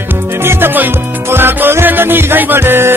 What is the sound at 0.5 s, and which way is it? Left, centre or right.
Music, right.